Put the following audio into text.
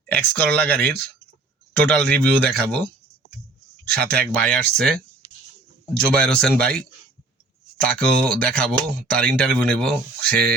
X Corolla গাড়ির total review দেখাবো। সাথে এক ভাই আসছে, জোবায়ের হোসেন ভাই, তাকেও দেখাবো, তার ইন্টারভিউ নেব, সে।